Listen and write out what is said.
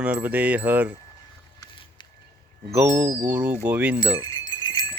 नर्मदे हर. गौ गुरु गोविंद.